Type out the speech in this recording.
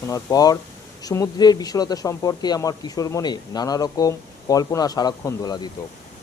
শোনার পর সমুদ্রের বিশালতা সম্পর্কে আমার কিশোর মনে নানা রকম কল্পনা সারাক্ষণ দোলা দিত।